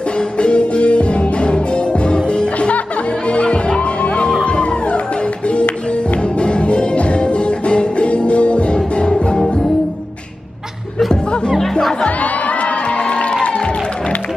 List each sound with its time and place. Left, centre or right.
0.4 s music: left
6.4 s music: left
12.0 s crowd: left